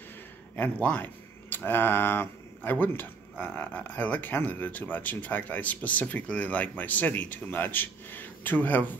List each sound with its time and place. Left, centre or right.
0.6 s speech: centre